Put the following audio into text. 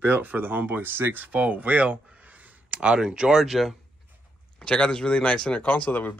Built for the homeboy 6-4 Will out in Georgia. Check out this really nice center console that we